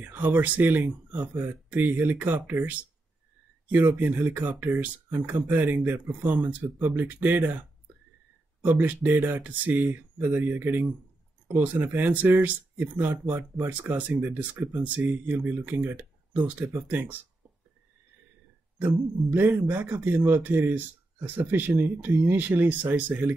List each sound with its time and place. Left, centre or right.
0.0 s speech: right
8.6 s speech: right
19.3 s speech: right